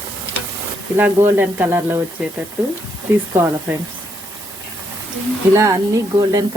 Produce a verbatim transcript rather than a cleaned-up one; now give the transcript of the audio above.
ఇలా గోల్డెన్ కలర్లో వచ్చేటట్టు తీసుకోవాలి ఫ్రెండ్స్. ఇలా అన్నీ గోల్డెన్.